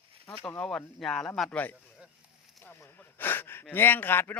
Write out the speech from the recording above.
เฮาต้องเอาอันหญ้าแล้วมัดไว้ แยงขาดพี่น้อง